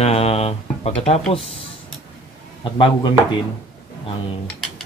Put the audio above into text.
Pagkatapos at bago gamitin ang